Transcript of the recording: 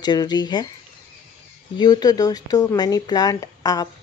ज़रूरी है। यूँ तो दोस्तों मनी प्लांट आप